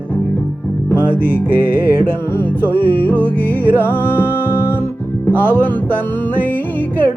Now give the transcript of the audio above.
மதிகேடன் சொல்லுகிறான் அவன் தன்னை.